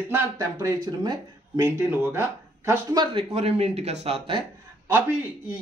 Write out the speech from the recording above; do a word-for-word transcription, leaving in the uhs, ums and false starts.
कितना टेम्परेचर में मेंटेन होगा कस्टमर रिक्वायरमेंट के साथ है। अभी।